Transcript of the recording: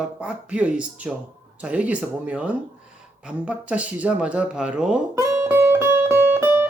꽉 비어 있죠. 자, 여기서 보면 반박자 쉬자마자 바로.